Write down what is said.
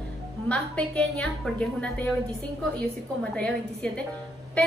Más pequeña porque es una talla 25 y yo soy como talla 27. Pero